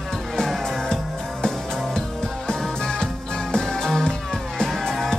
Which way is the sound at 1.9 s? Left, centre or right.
Centre.